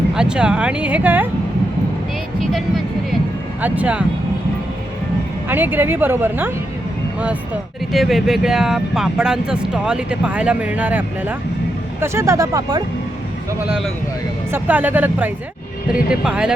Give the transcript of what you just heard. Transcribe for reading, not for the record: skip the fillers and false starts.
अच्छा, आणि हे काय? ते चिकन मंचुरियन. अच्छा, आणि ग्रेव्ही बरोबर ना? मस्त. तर इथे वेगवेगळ्या पापडांचा स्टॉल इथे पाहायला मिळणार आहे आपल्याला. कसे आहेत दादा पापड? सब अलग अलग आएगा. सबका अलग अलग प्राइस आहे. तर इथे पाहायला.